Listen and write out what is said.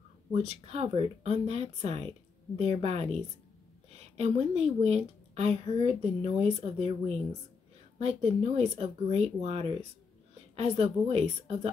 which covered on that side their bodies. And when they went, I heard the noise of their wings, like the noise of great waters, as the voice of the